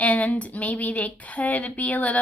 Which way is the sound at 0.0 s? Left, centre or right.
Left.